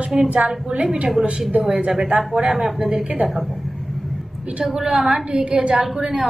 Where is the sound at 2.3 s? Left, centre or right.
Right.